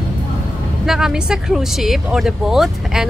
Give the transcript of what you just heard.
Na kami sa cruise ship or the boat and